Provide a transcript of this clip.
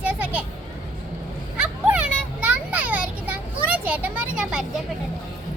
ടീച്ചേഴ്സൊക്കെ. അപ്പോഴാണ് നന്നായി വരയ്ക്കുന്ന കുറെ ചേട്ടന്മാരെ ഞാൻ പരിചയപ്പെട്ടത്.